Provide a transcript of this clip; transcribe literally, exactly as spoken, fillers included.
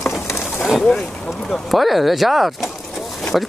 Pode, já. Pode.